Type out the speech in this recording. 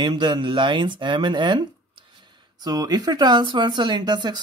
Name the lines M and N. So if a transversal intersects